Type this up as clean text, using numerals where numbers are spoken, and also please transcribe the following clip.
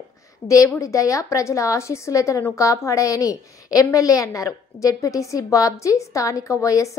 దేవుడి దయ, ప్రజల ఆశీస్సులే తనను కాపాడాయని ఎమ్మెల్యే అన్నారు. జెడ్పీటీసీ బాబ్జీ, స్థానిక వైఎస్ఆర్.